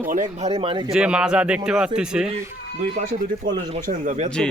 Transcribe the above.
অনেক ভারী, মানে যে মাজা দেখতে পাচ্ছি। দুই পাশে দুটি কলস বসানো যাবে। জি।